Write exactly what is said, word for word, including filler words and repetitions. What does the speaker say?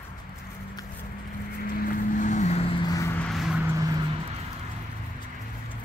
(no speech)